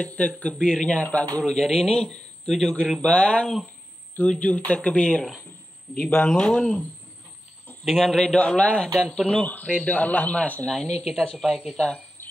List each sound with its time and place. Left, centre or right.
0.0 s speech: left
0.6 s a man's voice: centre
1.1 s speech: left
1.4 s a man's voice: centre; by 6.5 s left
6.5 s a man's voice: centre
7.8 s a woman's voice: centre
8.4 s speech: left
9.8 s speech: left
10.7 s a woman's voice: centre